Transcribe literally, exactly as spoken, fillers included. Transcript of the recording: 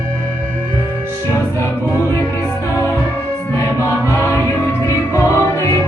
Що забули Христа, знемагають гріховний.